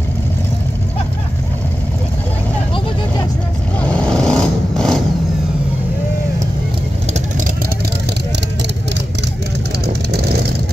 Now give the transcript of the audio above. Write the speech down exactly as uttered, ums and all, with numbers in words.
Oh my god, yeah, Jurassic Park.